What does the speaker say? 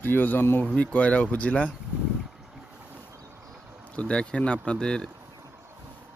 প্রিয় জন্মভূমি কয়রা উপজেলা। তো দেখেন আপনাদের।